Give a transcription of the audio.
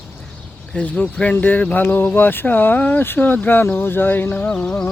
Facebook ফ্রেন্ডের ভালোবাসা শোধরানো যায় না।